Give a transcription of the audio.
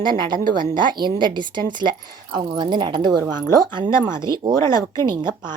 நடந்து வந்தால் எந்த டிஸ்டன்ஸில் அவங்க வந்து நடந்து வருவாங்களோ அந்த மாதிரி ஓரளவுக்கு நீங்கள்.